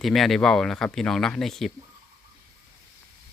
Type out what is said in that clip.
ที่แม่ได้เว้านะครับ พี่น้องเนาะในคลิป